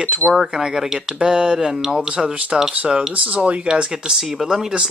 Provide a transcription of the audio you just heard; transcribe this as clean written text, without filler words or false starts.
Get to work and I gotta get to bed and all this other stuff, so this is all you guys get to see, but let me just